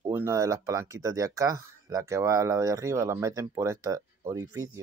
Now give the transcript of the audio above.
Una de las palanquitas de acá, la que va a la de arriba, la meten por este orificio.